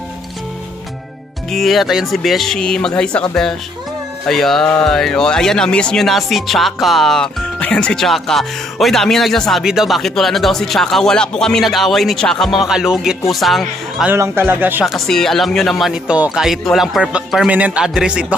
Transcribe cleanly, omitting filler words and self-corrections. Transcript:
Git, ayan si Beshi. Mag-hi sa ka, Besh. Ayan. O, ayan, na-miss nyo na si Chaka. Ayan si Chaka. Oy, dami na nagsasabi daw, bakit wala na daw si Chaka. Wala po kami nag-away ni Chaka, mga kalugit. Kusang ano lang talaga siya kasi alam nyo naman ito, kahit walang permanent address ito.